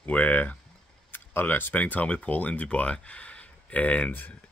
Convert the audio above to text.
Where, I don't know, spending time with Paul in Dubai, and